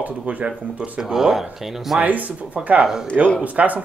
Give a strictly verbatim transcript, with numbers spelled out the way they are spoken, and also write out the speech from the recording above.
Do Rogério como torcedor. Claro, quem não mas, cara, eu, os caras são